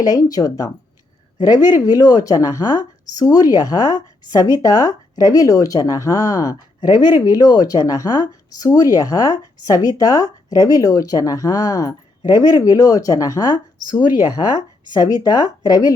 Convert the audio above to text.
Line చూద్దాం. రవిర్విలోచన సూర్య సవిత రవిలోచన. రవిర్విలోచన సూర్య సవిత రవిలోచన. రవిర్విలోచన సూర్య సవిత.